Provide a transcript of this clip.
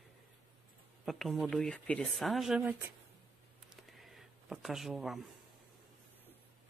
Потом буду их пересаживать. Покажу вам.